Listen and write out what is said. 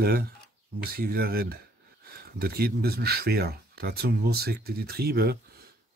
Muss hier wieder rein. Und das geht ein bisschen schwer. Dazu muss ich die Getriebe.